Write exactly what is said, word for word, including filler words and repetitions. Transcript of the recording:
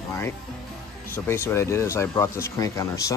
All right. So basically what I did is I brought this crank on our center.